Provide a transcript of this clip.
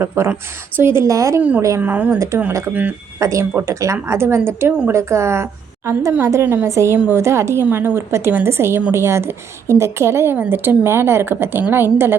போகிறோம். ஸோ இது லேயரிங் மூலியமாகவும் வந்துட்டு உங்களுக்கு பதியம் போட்டுக்கலாம். அது வந்துட்டு உங்களுக்கு அந்த மாதிரி நம்ம செய்யும்போது அதிகமான உற்பத்தி வந்து செய்ய முடியாது. இந்த கிளையை வந்துட்டு மேலே இருக்குது பார்த்தீங்களா, இந்த அளவுக்கு.